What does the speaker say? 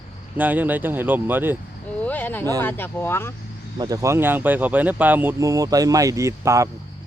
ย่างจังไดจังให้ล้มวะดิ โอ้ยอันนั้นเขาว่าเจ้าของ มาเจ้าของย่างไปเข้าไปในป่ามุดมุดมุดไปไม้ดีดปาก